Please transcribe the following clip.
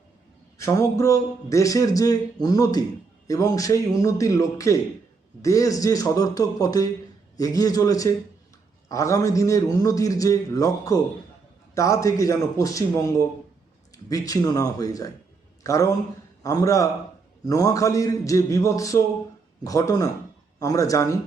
সমগ্র দেশের যে উন্নতি এবং সেই উন্নতির লক্ষ্যে দেশ যে সদর্থক পথে এগিয়ে চলেছে, আগামী দিনের উন্নতির যে লক্ষ্য, তা থেকে যেন পশ্চিমবঙ্গ বিচ্ছিন্ন না হয়ে যায়। কারণ আমরা নোয়াখালীর যে বীভৎস ঘটনা আমরা জানি।